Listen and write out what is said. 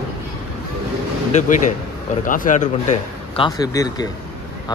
அப்படியே போயிட்டு ஒரு காஃபி ஆர்டர் பண்ணிட்டு காஃபி எப்படி இருக்குது?